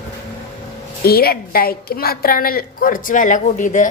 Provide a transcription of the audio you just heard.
ഈ red Dijk മാത്രമാണ് കുറച്ച് വില കൂടിയത്.